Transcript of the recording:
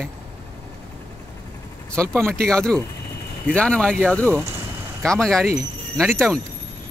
ಸ್ವಲ್ಪ ಮಟ್ಟಿಗಾದರೂ ನಿಧಾನವಾಗಿ ಆದರೂ ಕಾಮಗಾರಿ ನಡೀತಾ ಉಂಟು.